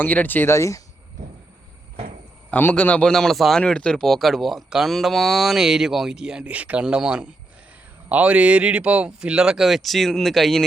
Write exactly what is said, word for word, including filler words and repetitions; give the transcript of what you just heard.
Concrete ചെയ്താൽ നമുക്ക് നമ്മൾ നമ്മളെ സാധനം എടുത്തൊരു പോക്കാട് പോവാം. കണ്ടമാനം ഏരിയ കോൺക്രീറ്റ് ചെയ്യാണ്ട് കണ്ടമാനം. ആ ഒരു ഏരിയയിൽ ഇപ്പോൾ ഫില്ലറൊക്കെ വെച്ച് ഇന്ന് കഴിഞ്ഞിന്.